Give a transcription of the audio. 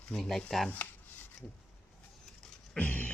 นี่รายการ